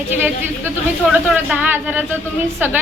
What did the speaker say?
याच्या व्यतिरिक्त तुम्ही थोडं थोडं 10,000चं तुम्ही सगळ्या.